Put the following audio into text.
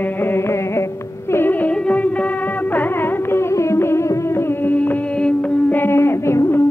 Shri Ganapati.